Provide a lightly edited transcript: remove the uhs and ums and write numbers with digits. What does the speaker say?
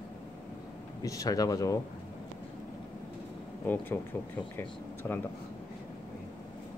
위치 잘 잡아줘. 오케이, 오케이, 오케이, 오케이. 잘한다.